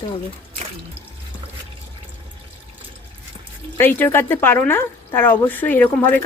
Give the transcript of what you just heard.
হবে। ইঁচড় কাটতে পারো না তারা অবশ্যই এরকমভাবে।